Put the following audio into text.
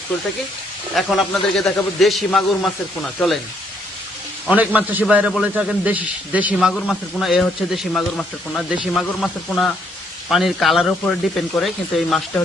করে থাকি। এখন আপনাদেরকে দেখাবো দেশি মাগুর মাছের পোনা। চলেন, অনেক মাছ চাষি বাইরে বলে থাকেন দেশি দেশি মাগুর মাছের পোনা। এ হচ্ছে দেশি মাগুর মাছের পোনা। দেশি মাগুর মাছের পোনা পানির কালারের উপরে ডিপেন্ড করে, কিন্তু এই মাছটা।